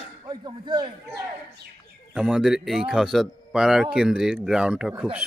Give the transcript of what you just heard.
আমাদের এই খাউসাদ পাড়ার কেন্দ্রের গ্রাউন্ডটা খুব।